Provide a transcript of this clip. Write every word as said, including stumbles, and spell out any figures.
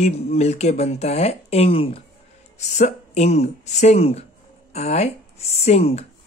मिलके बनता है इंग, स इंग, सिंग, आई सिंग।